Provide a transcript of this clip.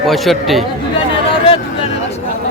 65।